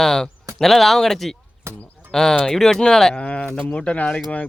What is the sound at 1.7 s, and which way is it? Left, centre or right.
Speech, right.